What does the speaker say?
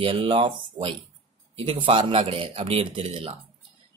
L of Y. இதுக்கு formula கிடையாது, அப்படியே எடுத்து எழுதிடலாம்.